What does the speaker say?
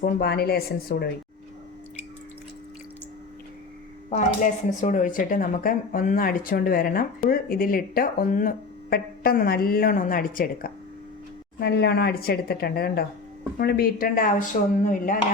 Spoon vanilla essence കൂടെ ഒഴിക്കും. Vanilla essence കൂടെ ഒഴിച്ചിട്ട് നമുക്ക് ഒന്ന് അടിച്ചുകൊണ്ട് വരണം. ഫുൾ ഇതിലിട്ട് ഒന്ന് പെട്ടെന്ന് നല്ലോണം ഒന്ന് അടിച്ചെടുക്കാം. നല്ലോണം അടിച്ചെടുത്തിട്ടുണ്ട് കണ്ടോ. നമ്മൾ ബീറ്ററിന്റെ ആവശ്യമൊന്നുമില്ല.